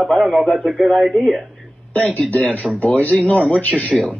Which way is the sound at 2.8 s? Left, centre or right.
Left.